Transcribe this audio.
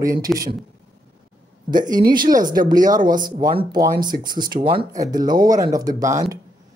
Orientation. The initial SWR was 1.6 to 1 at the lower end of the band.